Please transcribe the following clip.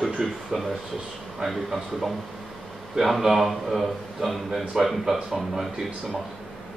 Typ finde ich das eigentlich ganz gelungen. Wir haben da dann den zweiten Platz von 9 Teams gemacht.